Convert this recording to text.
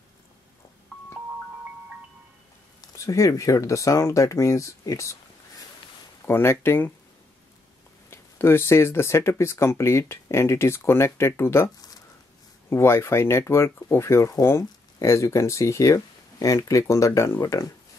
So here we heard the sound, that means it's connecting. So it says the setup is complete and it is connected to the Wi-Fi network of your home, as you can see here, and click on the done button.